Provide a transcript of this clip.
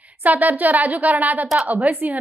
सातारच्या राजकारणात आता अभयसिंह.